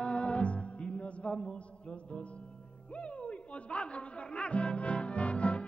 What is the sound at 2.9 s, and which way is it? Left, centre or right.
Music, left.